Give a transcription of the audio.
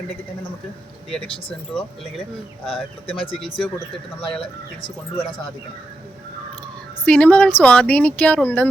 ഉണ്ടെങ്കിൽ തന്നെ നമുക്ക് ഡി അഡിക്ഷൻ സെന്ററോ അല്ലെങ്കിൽ കൃത്യമായ ചികിത്സയോ കൊടുത്തിട്ട് നമ്മൾ അയാളെ തിരിച്ച് കൊണ്ടുവരാൻ സാധിക്കണം. സിനിമകൾ സ്വാധീനിക്കാറുണ്ടെന്ന്.